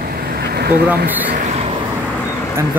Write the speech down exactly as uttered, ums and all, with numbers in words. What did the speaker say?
Programs and.